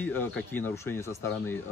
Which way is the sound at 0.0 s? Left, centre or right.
Centre.